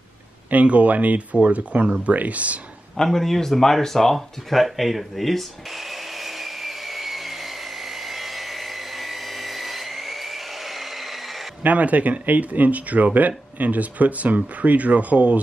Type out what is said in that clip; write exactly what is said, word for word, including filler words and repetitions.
angle I need for the corner brace. I'm gonna use the miter saw to cut eight of these. Now I'm gonna take an eighth inch drill bit and just put some pre-drill holes.